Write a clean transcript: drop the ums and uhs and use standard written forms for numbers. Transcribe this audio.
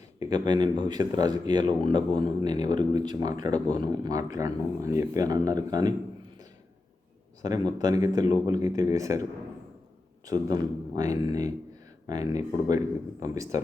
ఇకపై నేను భవిష్యత్ రాజకీయాల్లో ఉండబోను, నేను ఎవరి గురించి మాట్లాడబోను, మాట్లాడను అని చెప్పి అని అన్నారు. కానీ సరే, మొత్తానికైతే లోపలికైతే వేశారు. చూద్దాం ఆయన్ని ఎప్పుడు బయటకు పంపిస్తారు.